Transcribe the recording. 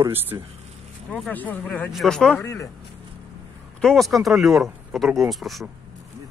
Вести? Только что с бригадиром Что-что? говорили. Кто у вас контролер? По-другому спрошу.